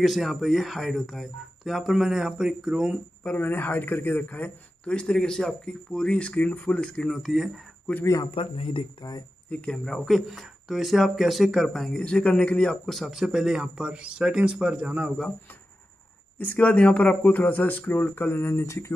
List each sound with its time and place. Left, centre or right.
0.0 s speech: centre
3.3 s a man's voice: left; by 5.1 s centre
5.1 s speech: centre
9.0 s speech: left
9.5 s speech: centre
9.8 s speech: centre
12.0 s a man's voice: centre
16.3 s speech: left